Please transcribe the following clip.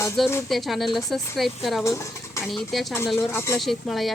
जरूर त्या चॅनलला सबस्क्राईब करावं आणि त्या चॅनलवर आपला शेतमळा या.